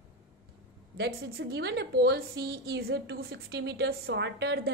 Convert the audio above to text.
That's it's given a pole C is 260 meters shorter.